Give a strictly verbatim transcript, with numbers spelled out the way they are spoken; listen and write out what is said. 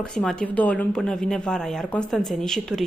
Aproximativ două luni până vine vara, iar constanțenii și turiștii.